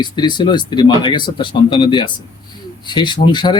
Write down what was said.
স্ত্রী ছিল, স্ত্রী মারা গেছে, তার সন্তানাদি আছে। সেই সংসারে।